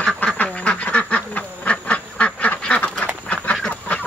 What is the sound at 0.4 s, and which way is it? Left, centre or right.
Duck, left.